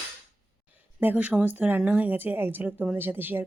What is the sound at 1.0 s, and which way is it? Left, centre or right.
A woman's voice, right.